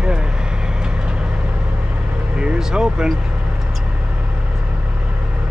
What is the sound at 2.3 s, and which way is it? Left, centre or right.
Vehicle, right.